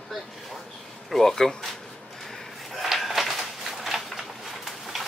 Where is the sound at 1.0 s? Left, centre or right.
Centre.